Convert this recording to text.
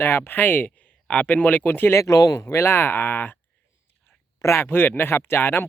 นะครับให้เป็นโมเลกุลที่เล็กลง เวลา รากพืชนะครับจะนำ